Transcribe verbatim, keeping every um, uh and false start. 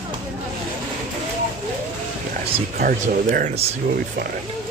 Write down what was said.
I see cards over there. Let's see what we find.